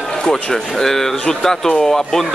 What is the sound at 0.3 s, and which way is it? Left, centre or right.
Speech, centre.